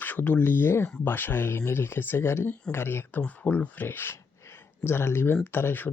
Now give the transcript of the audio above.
শুধু নিয়ে বাসায় এনে রেখেছে গাড়ি। গাড়ি একদম ফুল ফ্রেশ। যারা নেবেন তারাই শুধু।